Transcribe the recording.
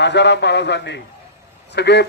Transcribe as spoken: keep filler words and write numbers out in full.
राजाराम महाराजांनी सगळे.